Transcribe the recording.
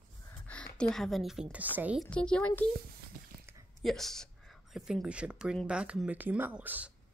Do you have anything to say, Tinky Winky? Yes, I think we should bring back Mickey Mouse.